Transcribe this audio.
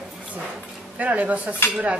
Sì. Però le posso assicurare.